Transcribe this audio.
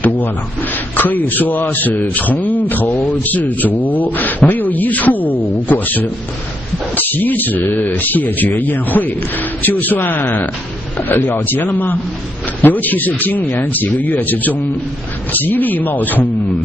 多了，可以说是从头至足没有一处无过失。岂止谢绝宴会，就算了结了吗？尤其是今年几个月之中，极力冒充。